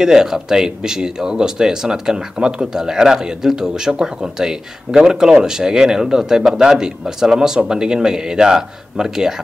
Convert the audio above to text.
Ee qabtay bishii Agosto ee sanadkan maxkamad ku taalla Ciraaq iyo dil toogasho ku xukuntay gabar kale oo la sheegay inay la dhalatay Baqdaadi, balse lama soo bandhigin magaceeda markii.